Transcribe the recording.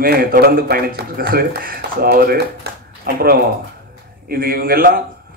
தொடர்ந்து பயணிச்சுட்டு இருக்காரு. ஸோ அவர் அப்புறம் இது இவங்கெல்லாம்.